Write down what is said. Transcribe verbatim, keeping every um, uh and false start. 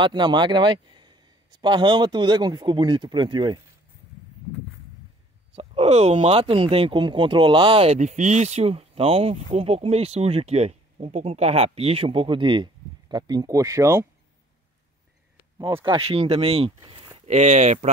Bate na máquina, vai esparrama tudo. Olha como que ficou bonito o plantio aí. Só que o mato não tem como controlar, é difícil. Então ficou um pouco meio sujo aqui, ó. Um pouco no carrapicho, um pouco de capim colchão. Mas os cachinhos também é pra